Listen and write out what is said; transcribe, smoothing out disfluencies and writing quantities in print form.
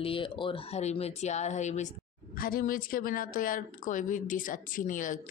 लिए। और हरी मिर्च यार, हरी मिर्च के बिना तो यार कोई भी डिश अच्छी नहीं लगती।